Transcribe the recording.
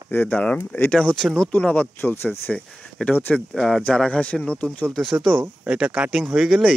দাঁড়ান, এটা হচ্ছে নতুন আবাদ চলতেছে, এটা হচ্ছে জারা ঘাসের নতুন চলতেছে। তো এটা কাটিং হয়ে গেলেই।